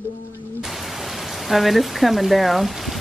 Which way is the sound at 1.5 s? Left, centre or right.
Centre.